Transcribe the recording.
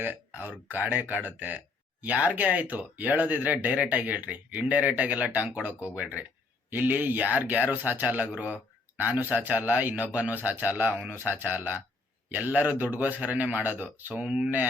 ಅವ್ರ ಕಾಡೇ ಕಾಡುತ್ತೆ. ಯಾರಿಗೆ ಆಯಿತು ಹೇಳೋದಿದ್ರೆ ಡೈರೆಕ್ಟಾಗಿ ಹೇಳ್ರಿ, ಇಂಡೈರೆಕ್ಟಾಗೆಲ್ಲ ಟಾಂಗ್ ಕೊಡೋಕೆ ಹೋಗ್ಬೇಡ್ರಿ. ಇಲ್ಲಿ ಯಾರಿಗ್ಯಾರು ಸಾಚ ಅಲ್ಲ ಗುರು. ನಾನು ಸಾಚ ಅಲ್ಲ, ಇನ್ನೊಬ್ಬನೂ ಸಾಚ ಅಲ್ಲ, ಅವನು ಸಾಚ ಅಲ್ಲ. ಎಲ್ಲರೂ ದುಡ್ಡುಗೋಸ್ಕರನೇ ಮಾಡೋದು ಸುಮ್ಮನೆ.